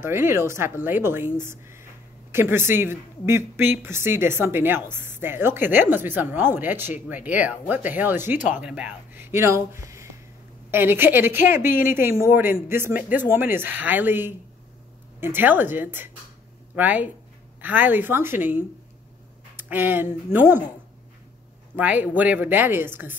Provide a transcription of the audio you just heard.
Or any of those type of labelings can be perceived as something else. That, okay, there must be something wrong with that chick right there. What the hell is she talking about? You know, and it can't be anything more than this woman is highly intelligent, right? Highly functioning and normal, right? Whatever that is.